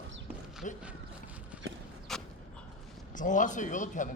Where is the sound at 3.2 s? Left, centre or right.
Left.